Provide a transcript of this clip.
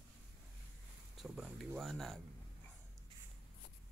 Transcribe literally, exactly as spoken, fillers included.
Sobrang liwanag.